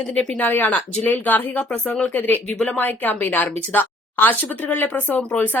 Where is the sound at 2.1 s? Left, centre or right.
Left.